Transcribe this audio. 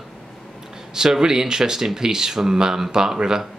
So a really interesting piece from Bark River.